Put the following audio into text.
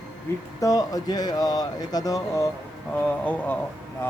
वित्त जे एखादं.